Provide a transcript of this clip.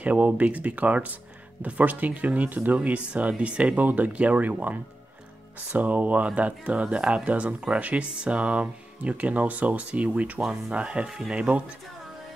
HelloBixby cards. The first thing you need to do is disable the gallery one so that the app doesn't crashes. You can also see which one I have enabled.